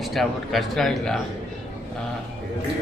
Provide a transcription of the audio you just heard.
ಇಷ್ಟ, ಬಟ್ ಕಷ್ಟ ಇಲ್ಲ.